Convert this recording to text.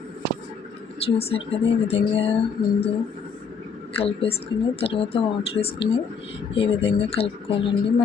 చూసారు కదా, ఈ విధంగా ముందు కలిపేసుకుని తర్వాత వాటర్ వేసుకుని ఈ విధంగా కలుపుకోవాలండి.